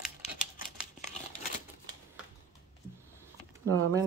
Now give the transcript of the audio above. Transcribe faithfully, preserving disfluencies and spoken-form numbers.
Nuevamente.